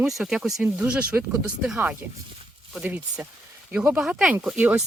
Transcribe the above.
От якось він дуже швидко достигає. Подивіться, його багатенько. І ось.